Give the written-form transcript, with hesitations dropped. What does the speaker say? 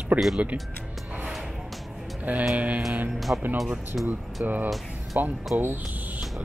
Pretty good looking. And hopping over to the Funkos.